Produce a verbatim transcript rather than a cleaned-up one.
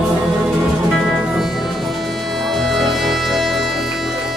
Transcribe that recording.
(no speech)